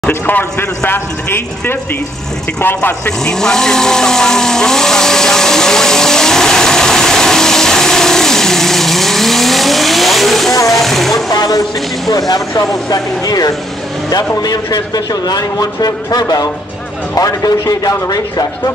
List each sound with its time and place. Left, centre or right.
0.3 s a man's voice: left
3.1 s vehicle: centre
10.7 s speech: centre
11.2 s a man's voice: left
12.5 s a man's voice: left
17.1 s a man's voice: left